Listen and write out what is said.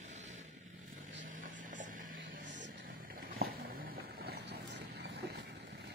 Jesus Christ.